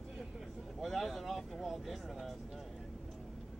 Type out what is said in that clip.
Well, that was an off-the-wall dinner last night.